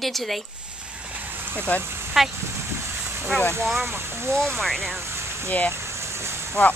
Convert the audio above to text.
Did today. Hey, bud. Hi. What are we doing? Walmart now. Yeah. We're at